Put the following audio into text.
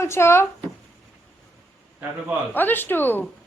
বলছো? তারপরে বল। ও দুষ্টু।